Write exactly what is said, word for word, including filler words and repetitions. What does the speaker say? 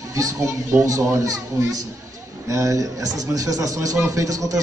Visto com bons olhos com isso. Né? Essas manifestações foram feitas contra